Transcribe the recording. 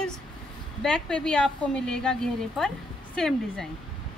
Back पे भी आपको मिलेगा घेरे पर सेम डिज़ाइन।